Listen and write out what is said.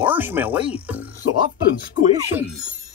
Marshmallowy, soft and squishy.